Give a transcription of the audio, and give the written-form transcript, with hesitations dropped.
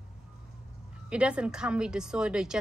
It doesn't come with the soil. They just